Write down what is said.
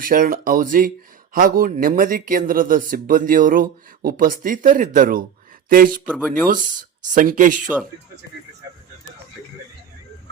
ಶರಣ್ ಔಜಿ ಹಾಗೂ ನೆಮ್ಮದಿ ಕೇಂದ್ರದ ಸಿಬ್ಬಂದಿಯವರು ಉಪಸ್ಥಿತರಿದ್ದರು. ತೇಜ್ ಪ್ರಭು ನ್ಯೂಸ್, ಸಂಕೇಶ್ವರ್.